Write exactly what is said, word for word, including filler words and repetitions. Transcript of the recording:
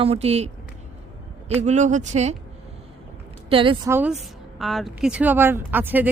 মোটামুটি এগুলো হচ্ছে টেরেস হাউস, আর কিছু আবার আছে।